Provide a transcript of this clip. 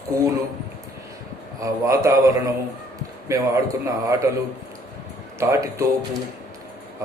School, ఆ వాతావరణము, మేము ఆడుకున్న ఆటలు, తాటి తోపు.